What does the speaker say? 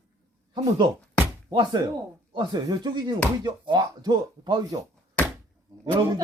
한 번 더. 왔어요. 왔어요. 저 쪼개지는 거 보이죠? 와, 저 보이죠? 여러분들.